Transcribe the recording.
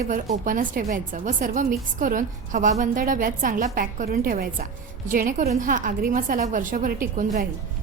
ओपनच ठेवायचं व सर्व मिक्स करून हवाबंद डब्यात चांगला पॅक करून ठेवायचा, जेणेकरून हा आगरी मसाला वर्षभर टिकून राहील.